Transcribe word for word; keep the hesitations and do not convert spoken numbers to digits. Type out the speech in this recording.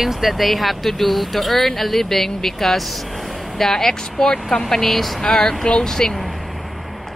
Things that they have to do to earn a living because the export companies are closing.